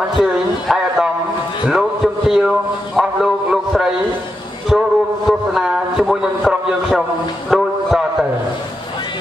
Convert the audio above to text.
អញ្ជើញឯកឧត្តមលោកជំទាវអស់លោកលោកស្រីចូលរួមទស្សនាជាមួយនឹងក្រុមយើងខ្ញុំដូចតទៅ។